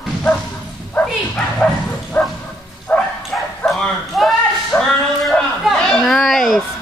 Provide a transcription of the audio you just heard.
Arm. Push. Turn all the way around. Nice.